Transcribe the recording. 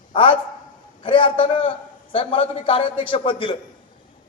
आज खऱ्या अर्थानं साहेब, मला तुम्ही कार्याध्यक्ष पद दिलं.